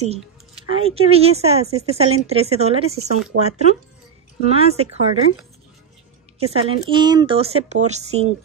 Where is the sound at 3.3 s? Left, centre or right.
Right.